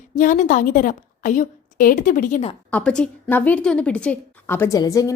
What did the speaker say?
ഞാനും താങ്ങിത്തരാം. അയ്യോ ഏടത്തി പിടിക്കണ്ട അപ്പച്ചി, നവ്യെടുത്തി ഒന്ന് പിടിച്ചേ. അപ്പൊ ജലജ ഇങ്ങനെ